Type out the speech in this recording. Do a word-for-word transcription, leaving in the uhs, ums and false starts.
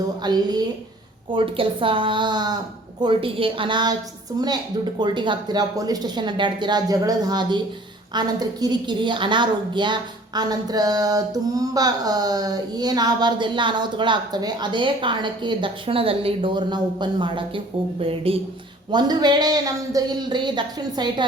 ಅಲ್ಲಿ ಕೋರ್ಟ್ ಕೆಲಸ, ಕೋರ್ಟಿಗೆ ಅನಾ ಸುಮ್ಮನೆ ದುಡ್ಡು ಕೋರ್ಟಿಗೆ ಹಾಕ್ತೀರಾ, ಪೊಲೀಸ್ ಸ್ಟೇಷನ್ ಅಡ್ಡಾಡ್ತೀರಾ, ಜಗಳದ ಹಾದಿ, ಆನಂತರ ಕಿರಿಕಿರಿ, ಅನಾರೋಗ್ಯ, ಆನಂತರ ತುಂಬ ಏನಾಗಬಾರ್ದೆಲ್ಲ ಅನಾಹುತಗಳಾಗ್ತವೆ. ಅದೇ ಕಾರಣಕ್ಕೆ ದಕ್ಷಿಣದಲ್ಲಿ ಡೋರ್ನ ಓಪನ್ ಮಾಡೋಕ್ಕೆ ಹೋಗಬೇಡಿ. ಒಂದು ವೇಳೆ ನಮ್ಮದು ಇಲ್ಲರಿ ದಕ್ಷಿಣ ಸೈಟ.